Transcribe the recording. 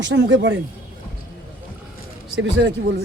সমস্যার মুখে পড়েন, সে বিষয়ে কি বলবেন?